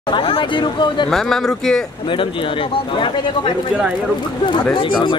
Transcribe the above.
फातिमा जी रुको उधर। Ma'am ma'am रुकिए। मैडम जी अरे यहाँ पे देखो। अरे।